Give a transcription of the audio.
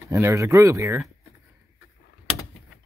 And there's a groove here.